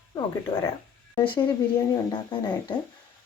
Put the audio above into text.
നോക്കിയിട്ട് വരാം. തലശ്ശേരി ബിരിയാണി ഉണ്ടാക്കാനായിട്ട്.